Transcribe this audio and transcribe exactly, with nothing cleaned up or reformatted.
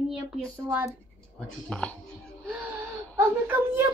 Мне пришла. А что ты не кричишь? Она ко мне.